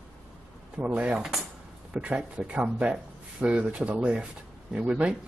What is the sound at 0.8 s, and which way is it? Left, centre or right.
Speech, centre.